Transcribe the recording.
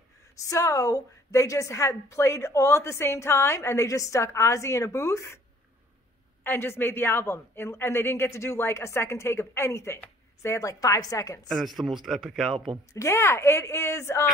So they just had played all at the same time, and they just stuck Ozzy in a booth and just made the album. And they didn't get to do like a second take of anything. So they had like 5 seconds. And it's the most epic album. Yeah, it is.